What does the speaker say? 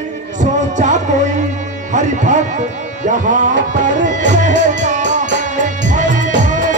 सोचा कोई हरि भक्त यहाँ पर रहता है।